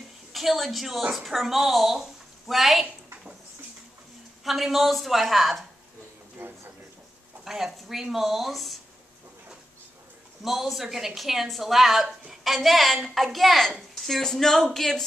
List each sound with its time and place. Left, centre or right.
0.3 s a woman's voice: centre
4.5 s speech: centre
6.3 s a sound: right
7.4 s speech: centre
10.4 s a woman's voice: centre